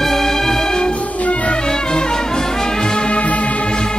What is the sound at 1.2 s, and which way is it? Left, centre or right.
Music, left.